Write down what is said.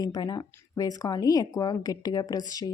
దీనిపైన వేసుకోవాలి. ఎక్కువ గట్టిగా ప్రెస్.